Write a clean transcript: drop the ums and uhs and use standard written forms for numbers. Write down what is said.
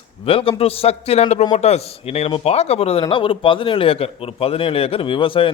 Welcome to Sakthi land promoters. இன்றைக்கி நம்ம பார்க்க போகிறது என்னென்னா ஒரு 17 ஏக்கர் விவசாய.